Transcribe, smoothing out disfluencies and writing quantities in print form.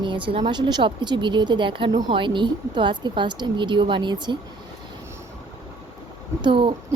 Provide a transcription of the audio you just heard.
নিয়েছিলাম। আসলে সব কিছু ভিডিওতে দেখানো হয়নি, তো আজকে first time video বানিয়েছি। তো।